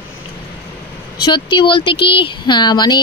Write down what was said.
সত্যি বলতে কি, মানে।